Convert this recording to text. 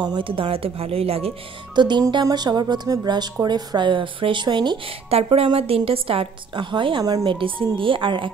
হয়তো দাঁড়াতে ভালোই লাগে। তো দিনটা আমার সবার প্রথমে ব্রাশ করে ফ্রেশ হয়নি, তারপরে আমার দিনটা স্টার্ট হয় আমার মেডিসিন দিয়ে। আর